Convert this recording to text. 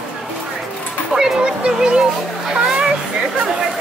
With the real cars. Here it comes.